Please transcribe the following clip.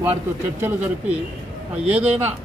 వారితో చర్చలు జరిపి ఏదైనా.